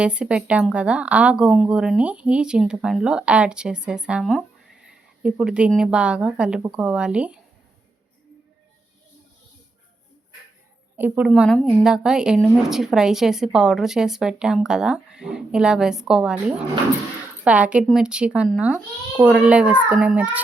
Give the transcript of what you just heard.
వేసి పెట్టాం కదా, ఆ గోంగూరని ఈ చింతపండులో యాడ్ చేసేసాము. ఇప్పుడు దీన్ని బాగా కలుపుకోవాలి. ఇప్పుడు మనం ఇందాక ఎండుమిర్చి ఫ్రై చేసి పౌడర్ చేసి పెట్టాం కదా, ఇలా వేసుకోవాలి. ప్యాకెట్ మిర్చి కన్నా కూరల్లో వేసుకునే మిర్చి.